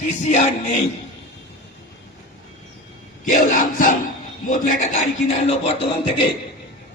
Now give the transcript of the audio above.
TC আর নেই। কেউ lump sum মধু একটা গাড়ি কিনে আনলো বর্ধমান থেকে।